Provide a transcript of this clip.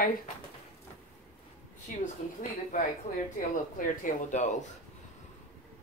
She was completed by Claire Taylor of Claire Taylor Dolls.